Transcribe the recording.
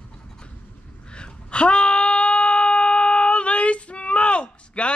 Holy smokes, guys!